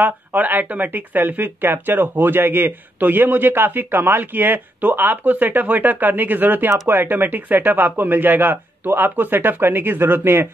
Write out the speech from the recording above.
और automatic selfie capture हो जाएगी। तो ये मुझे काफ़ी कमाल की है। तो आपको सेटअप वेटअप करने की जरूरत नहीं, आपको ऑटोमेटिक सेटअप आपको मिल जाएगा, तो आपको सेटअप करने की जरूरत नहीं है।